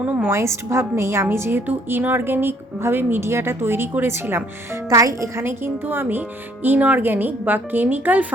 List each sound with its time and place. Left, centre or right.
0.0 s a woman's voice: centre
0.3 s a woman's voice: right
4.9 s a woman's voice: right
5.4 s a woman's voice: right